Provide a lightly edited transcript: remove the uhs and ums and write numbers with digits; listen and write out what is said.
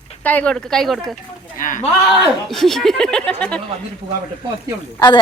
കൈ കൊടുക്ക്, കൈ കൊടുക്ക്. വന്നിട്ട് പോകാൻ പറ്റും, ഇപ്പൊ എത്തിയുള്ളൂ. അതെ.